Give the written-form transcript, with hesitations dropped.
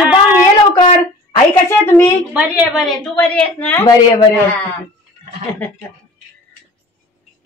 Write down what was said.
शुभम, ये लवकर. आई, कसे आहे तुम्ही? बरी आहे, बरी आहे. तू बरी आहेस ना? बरी आहे, बरी आहे. हा.